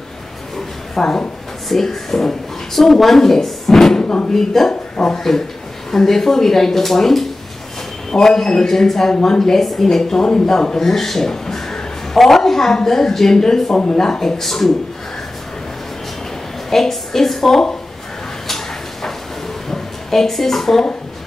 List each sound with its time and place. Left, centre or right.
1.0 s a man's voice: centre
9.1 s speech: left
9.4 s speech: centre
13.7 s speech: left
14.4 s speech: centre
16.7 s a woman's voice: centre
19.7 s a woman's voice: centre